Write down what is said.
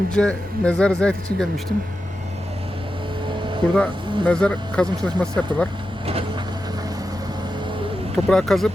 Önce mezar ziyaret için gelmiştim. Burada mezar kazım çalışması yapıyorlar. Toprağı kazıp.